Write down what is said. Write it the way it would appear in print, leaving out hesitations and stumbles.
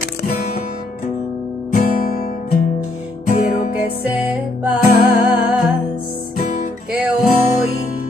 Quiero que sepas que hoy